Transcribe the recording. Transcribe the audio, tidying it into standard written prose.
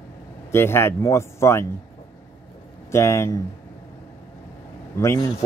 They had more fun than Raymond.